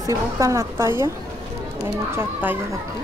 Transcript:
Si buscan la talla, hay muchas tallas aquí.